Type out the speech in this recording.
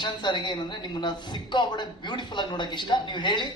ಸರ್ಗೆ ಏನಂದ್ರೆ ನಿಮ್ಮನ್ನ ಸಿಕ್ಕಾಪಟ್ಟೆ ಬ್ಯೂಟಿಫುಲ್ ಆಗಿ ನೋಡಕ್ ಇಷ್ಟ. ನೀವು ಹೇಳಿ.